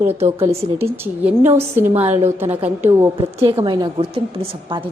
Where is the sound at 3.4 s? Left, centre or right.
Right.